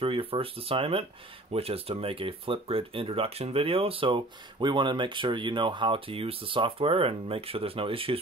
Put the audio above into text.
Through your first assignment, which is to make a Flipgrid introduction video. So we want to make sure you know how to use the software and make sure there's no issues.